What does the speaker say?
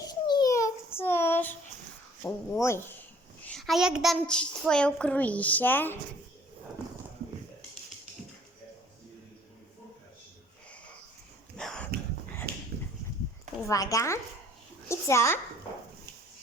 Nie chcesz. Oj. A jak dam ci twoją królisię? Uwaga. I co?